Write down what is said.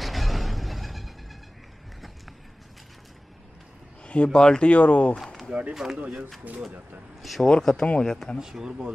ये बाल्टी और वो गाड़ी बंद हो जाए तो सुकून हो जाता है, शोर ख़त्म हो जाता है ना। शोर बहुत।